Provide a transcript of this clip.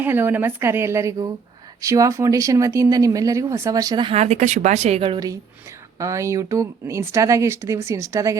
Hello, ನಮಸ್ಕಾರ ಎಲ್ಲರಿಗೂ. Shiva foundation ವತಿಯಿಂದ ನಿಮ್ಮೆಲ್ಲರಿಗೂ ಹೊಸ ವರ್ಷದ ಹಾರ್ದಿಕ ಶುಭಾಶಯಗಳು ರೀ. ಯೂಟ್ಯೂಬ್, ಇನ್ಸ್ಟಾದಾಗ ಇಷ್ಟು ದಿವಸ ಇನ್ಸ್ಟಾದಾಗ.